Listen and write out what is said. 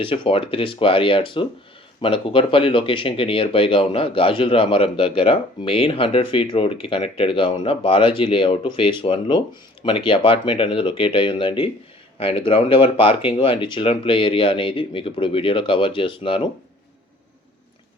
43 square yards. మన కూకట్పల్లి లొకేషన్కి near బైగా ఉన్న గాజుల రామారం దగ్గర మెయిన్ 100 ఫీట్ రోడ్కి కనెక్టెడ్గా ఉన్న బాలాజీ లేఅవుట్ ఫేజ్ 1లో మనకి అపార్ట్మెంట్ అనేది లొకేట్ అయి ఉందండి. And ground level parking and children play area అనేది మీకు ఇప్పుడు వీడియోలో కవర్ చేస్తున్నాను.